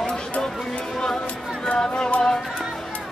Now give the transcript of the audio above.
Что было, набила.